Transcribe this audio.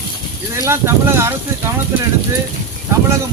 இதெல்லாம் தமிழக அரசு கவனத்தில் எடுத்து தமிழக.